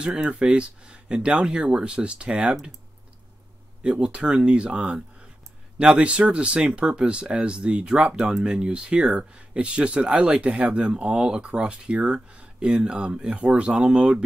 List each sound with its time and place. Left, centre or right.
0.0 s speech: centre
3.8 s speech: centre